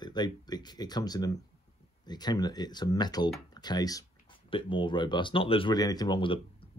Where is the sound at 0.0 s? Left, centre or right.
Centre.